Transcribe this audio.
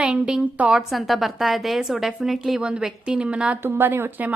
Ending thoughts ಅಂತ ಬರ್ತಾ ಇದೆ. ಸೊ ಡೆಫಿನೆಟ್ಲಿ ಒಂದು ವ್ಯಕ್ತಿ ನಿಮ್ಮನ್ನ ತುಂಬಾನೇ ಯೋಚನೆ.